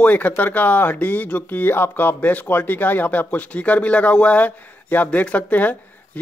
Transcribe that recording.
71 का हड्डी जो कि आपका बेस्ट क्वालिटी का है। यहाँ पे आपको स्टिकर भी लगा हुआ है, ये आप देख सकते हैं।